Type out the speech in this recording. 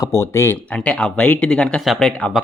అవ్వకపోతే, అంటే ఆ వైట్ది కనుక సెపరేట్.